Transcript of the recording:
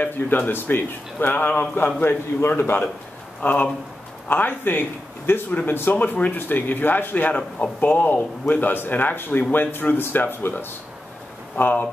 After you've done this speech. Yeah. I'm glad you learned about it. I think this would have been so much more interesting if you actually had a ball with us and actually went through the steps with us.